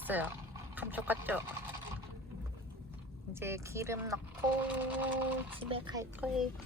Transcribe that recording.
있어요. 감쪽 같죠? 이제 기름 넣고 집에 갈 거예요.